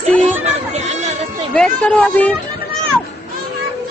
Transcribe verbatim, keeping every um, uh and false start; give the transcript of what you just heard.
Wait करो अभी।